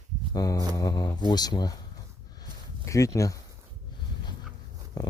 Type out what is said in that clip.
8 квітня.